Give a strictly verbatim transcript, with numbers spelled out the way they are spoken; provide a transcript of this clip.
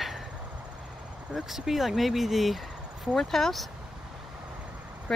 It looks to be like maybe the fourth house.